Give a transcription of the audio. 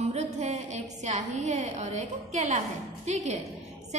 अमृत है, एक स्याही है और एक केला है, ठीक है।